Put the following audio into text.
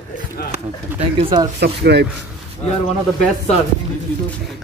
Thank you, sir. Subscribe. You are one of the best, sir.